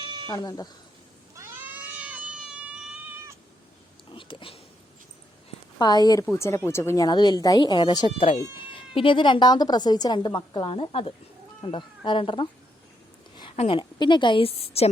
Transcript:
കാണുന്നുണ്ടോ? ഓക്കെ. അപ്പോൾ ആ ഈ ഒരു പൂച്ചേന്റെ പൂച്ചക്കുഞ്ഞാണ്. അത് വലുതായി ഏകദേശം എത്രയായി. പിന്നെ ഇത് രണ്ടാമത് പ്രസവിച്ച രണ്ട് മക്കളാണ് അത്. കണ്ടോ ആ രണ്ടെണ്ണം. അങ്ങനെ പിന്നെ ഗൈസ്.